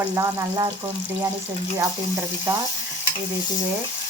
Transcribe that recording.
நல்லாயிருக்கும் பிரியாணி செஞ்சு அப்படின்றது தான் இதுவே.